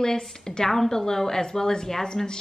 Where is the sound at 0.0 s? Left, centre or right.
Left.